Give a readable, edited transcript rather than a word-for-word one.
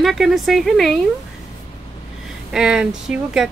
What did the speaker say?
I'm not going to say her name, and she will get